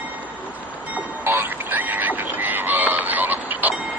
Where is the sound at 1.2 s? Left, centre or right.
Right.